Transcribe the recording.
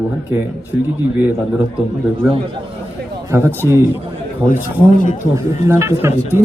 함께 즐기기 위해 만들었던 노래고요. 다 같이 거의 처음부터 끝날 때까지.